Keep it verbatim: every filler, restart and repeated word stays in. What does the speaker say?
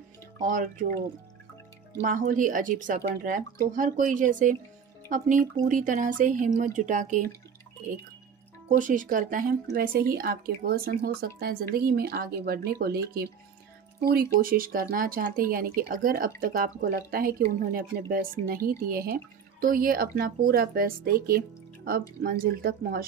और जो माहौल ही अजीब सा बन रहा है। तो हर कोई जैसे अपनी पूरी तरह से हिम्मत जुटा के एक कोशिश करता है, वैसे ही आपके पर्सन हो सकता है ज़िंदगी में आगे बढ़ने को लेके पूरी कोशिश करना चाहते हैं। यानी कि अगर अब तक आपको लगता है कि उन्होंने अपने बेस्ट नहीं दिए हैं तो ये अपना पूरा बेस्ट दे के अब मंजिल तक पहुंच।